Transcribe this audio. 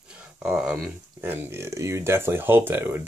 And you definitely hope that it would.